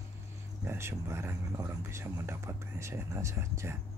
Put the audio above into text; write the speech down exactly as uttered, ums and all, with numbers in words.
Nggak sembarangan orang bisa mendapatkannya seenak saja.